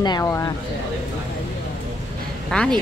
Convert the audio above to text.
Nào à? Đó thì.